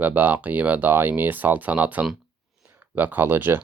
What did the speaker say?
Ve baki ve daimi saltanatın ve kalıcı.